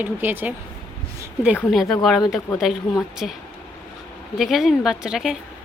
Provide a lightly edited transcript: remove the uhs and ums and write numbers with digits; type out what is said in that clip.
ঢুকিয়েছে। দেখুন এত গরমে তো কোথায় ঘুমাচ্ছে, দেখেছেন বাচ্চাটাকে?